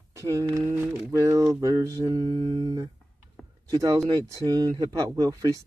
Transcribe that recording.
King Will version 2018 Hip Hop Will Freestyle.